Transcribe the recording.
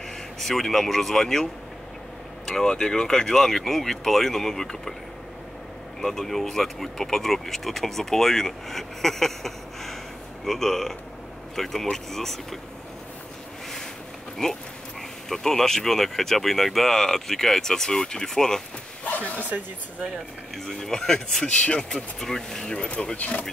Сегодня нам уже звонил. Вот, я говорю, ну как дела? Он говорит, ну, говорит, половину мы выкопали. Надо у него узнать будет поподробнее, что там за половина. Ну да, так-то может и засыпать. Ну, зато наш ребенок хотя бы иногда отвлекается от своего телефона. Садится зарядка. И занимается чем-то другим. Это очень